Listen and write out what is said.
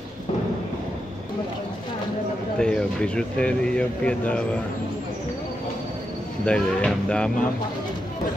Te jau bižutēriju jau piedāvā daļējām dāmām.